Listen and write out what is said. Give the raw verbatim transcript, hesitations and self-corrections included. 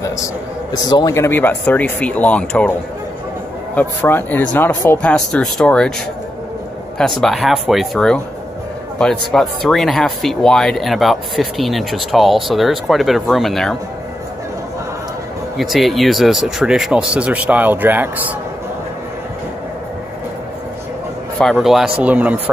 This. This is only gonna be about thirty feet long total. Up front, it is not a full pass-through storage. Passes about halfway through, but it's about three and a half feet wide and about fifteen inches tall, so there is quite a bit of room in there. You can see it uses traditional scissor-style jacks, fiberglass aluminum frame.